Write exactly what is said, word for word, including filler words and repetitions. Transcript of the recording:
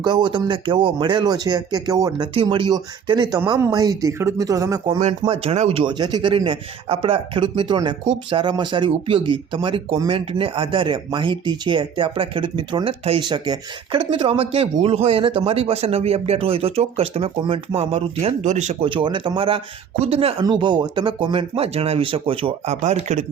ઉગાવો તમને કેવો મળેલો છે કે કેવો નથી મળ્યો તેની તમામ માહિતી ખેડૂત મિત્રો તમે કોમેન્ટમાં જણાવજો, જેથી કરીને આપણા ખેડૂત મિત્રોને ખૂબ સારામાં સારી ઉપયોગી તમારી કોમેન્ટને આધારે માહિતી છે તે આપણા ખેડૂત મિત્રોને થઈ શકે. ખેડૂત મિત્રો, આમાં ક્યાંય ભૂલ હોય અને તમારી પાસે નવી અપડેટ હોય તો ચોક્કસ તમે કોમેન્ટમાં અમારું ધ્યાન દોરી શકો છો અને તમારા ખુદના અનુભવો તમે કોમેન્ટમાં જણાવી શકો છો. આભાર ખેડૂત.